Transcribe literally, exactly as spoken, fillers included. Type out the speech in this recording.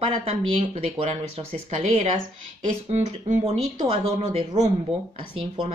Para también decorar nuestras escaleras. Es un, un bonito adorno de rombo, así en forma